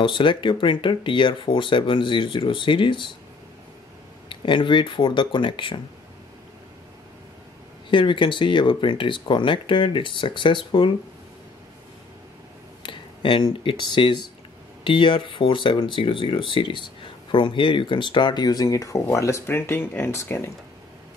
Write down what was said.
Now select your printer TR4700 series and wait for the connection. Here we can see our printer is connected, it's successful, and it says TR4700 series. From here you can start using it for wireless printing and scanning.